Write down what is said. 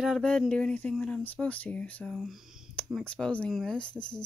Get out of bed and do anything that I'm supposed to, so I'm exposing this. This is